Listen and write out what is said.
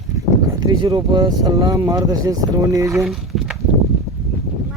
खात्रीची रोपं, सल्ला, मार्गदर्शन, सर्व नियोजन.